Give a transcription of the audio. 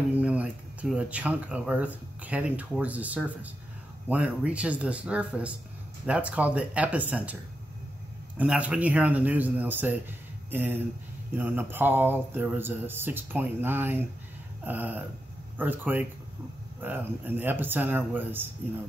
We mean like through a chunk of earth heading towards the surface. When it reaches the surface, that's called the epicenter. And that's when you hear on the news and they'll say in, Nepal, there was a 6.9 earthquake, and the epicenter was,